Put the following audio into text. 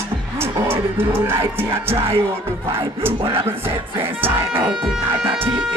Oh, the blue light here, try on the vibe. All of my senses sign out tonight. I keep.